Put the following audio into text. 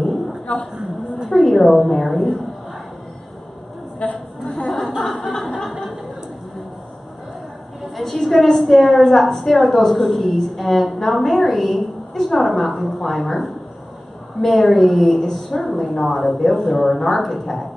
3-year-old Mary. And she's going to stare at those cookies. And now Mary is not a mountain climber. Mary is certainly not a builder or an architect.